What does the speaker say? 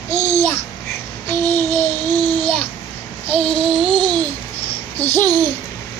Iya. Iya.